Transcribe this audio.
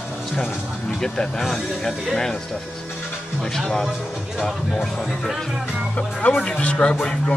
It's kind of, when you get that down and you have the command of stuff, it makes it a lot more fun to pitch. How would you describe what you've gone